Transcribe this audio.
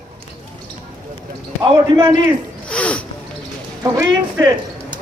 Our demand is to reinstate.